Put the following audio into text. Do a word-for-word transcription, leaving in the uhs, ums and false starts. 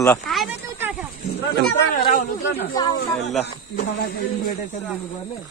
ल। ल।